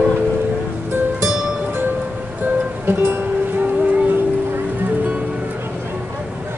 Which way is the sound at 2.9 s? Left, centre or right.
Right.